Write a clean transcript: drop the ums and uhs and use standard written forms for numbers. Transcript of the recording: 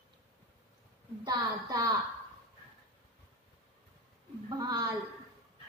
दादा, बाल.